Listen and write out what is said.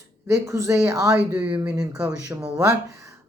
ve Kuzey Ay düğümünün kavuşumu var.